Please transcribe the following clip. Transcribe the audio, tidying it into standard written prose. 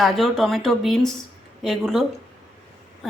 গাজর, tomato, beans এগুলো।